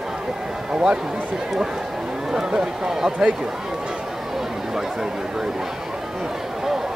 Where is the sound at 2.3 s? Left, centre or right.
Centre.